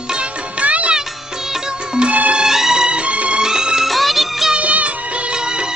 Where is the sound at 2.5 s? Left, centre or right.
Centre; by 3.4 s right.